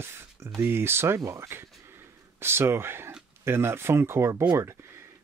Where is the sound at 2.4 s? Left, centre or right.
Right.